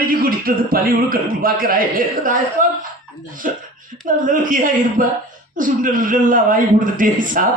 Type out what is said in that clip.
கூட்டிட்டு வந்து பலி கொடுக்கணும்னு பார்க்குறாயே. நல்லபடியா இருப்பேன். சுண்டல் எல்லாம் வாங்கி கொடுத்துட்டு.